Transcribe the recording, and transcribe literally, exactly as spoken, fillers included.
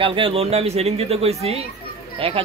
কালকে লোনটা আমি সেটিং দিতে কইছি এক।